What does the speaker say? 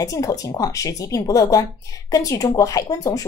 进口情况实际并不乐观。根据中国海关总署。